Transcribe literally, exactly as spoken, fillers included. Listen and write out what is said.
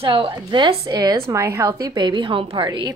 So this is my healthy baby home party.